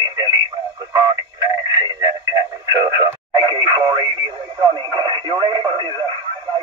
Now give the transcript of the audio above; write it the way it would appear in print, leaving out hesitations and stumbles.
India Lima, good morning, nice signal coming through from IK4 AD Tony. Your report is a